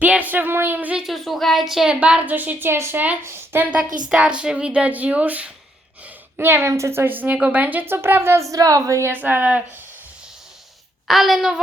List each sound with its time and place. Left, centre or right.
0.0 s a sound: right
1.0 s speech: centre
1.9 s a woman's voice: right
2.6 s a woman's voice: right
3.8 s speech: centre
6.3 s speech: right
6.7 s a woman's voice: right
6.9 s a woman's voice: right
7.9 s speech: right
8.4 s a woman's voice: right
9.1 s a woman's voice: right
11.1 s a woman's voice: centre